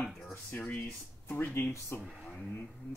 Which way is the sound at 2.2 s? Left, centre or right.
Centre.